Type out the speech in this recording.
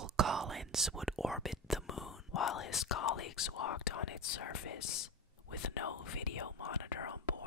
Collins would orbit the moon while his colleagues walked on its surface with no video monitor on board.